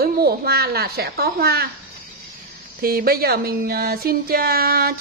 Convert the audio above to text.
Mùa hoa là sẽ có hoa. Thì bây giờ mình xin.